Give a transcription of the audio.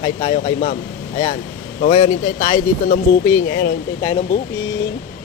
Kay tayo kay ma'am. Ayan. So ngayon, hintay tayo dito ng booking. Ayan, oh, hintay tayo ng booking.